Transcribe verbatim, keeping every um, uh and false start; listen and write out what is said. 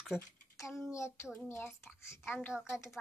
Там нету места, там только два.